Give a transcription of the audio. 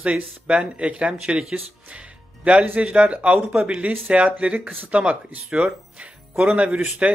Ben Ekrem Çelikiz. Değerli izleyiciler, Avrupa Birliği seyahatleri kısıtlamak istiyor. Koronavirüste